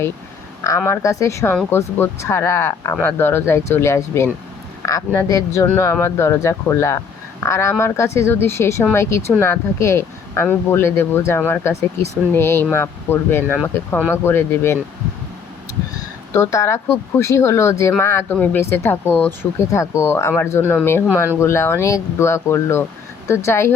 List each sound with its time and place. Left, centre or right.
0.9 s speech: left
16.3 s speech: left
18.3 s speech: left
19.4 s speech: left